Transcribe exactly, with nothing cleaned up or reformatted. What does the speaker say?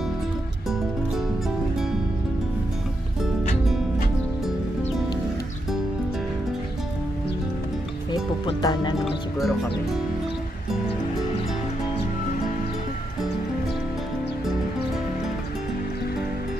May pupuntahan na naman siguro kami.